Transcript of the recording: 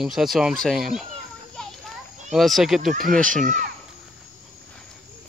That's what I'm saying. Unless I get the permission.